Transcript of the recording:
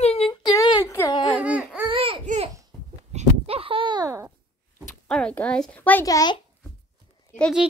Alright, guys. Wait, Jay. Did you